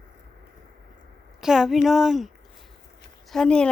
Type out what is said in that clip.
ค่ะพี่น้อง เท่านี้